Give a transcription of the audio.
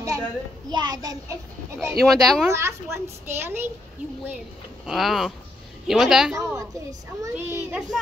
Then, yeah, then if You want that one? Last one standing, you win. Wow. You want that? I want this. I want this. That's not.